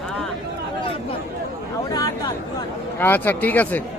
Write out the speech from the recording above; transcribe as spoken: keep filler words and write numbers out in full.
আচ্ছা, ঠিক আছে।